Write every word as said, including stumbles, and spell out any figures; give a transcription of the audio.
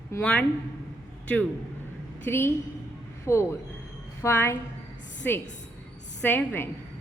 One two three four five six seven.